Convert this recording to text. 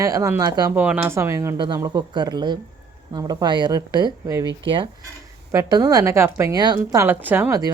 നന്നാക്കാൻ പോകണ ആ സമയം കൊണ്ട് നമ്മൾ കുക്കറിൽ നമ്മുടെ പയറിട്ട് വേവിക്കുക. പെട്ടെന്ന് തന്നെ കപ്പങ്ങ ഒന്ന് തിളച്ചാൽ മതി.